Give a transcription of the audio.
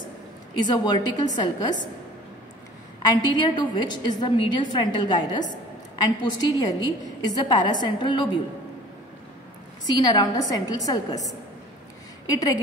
Is a vertical sulcus, anterior to which is the medial frontal gyrus and posteriorly is the paracentral lobule, seen around the central sulcus. It